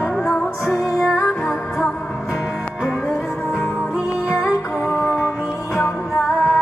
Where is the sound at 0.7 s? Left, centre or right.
Centre.